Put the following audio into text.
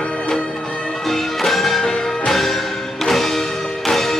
(no speech)